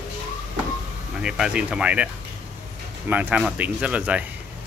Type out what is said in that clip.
Màng heparin cho máy đấy. Màng than hoạt tính rất là dày.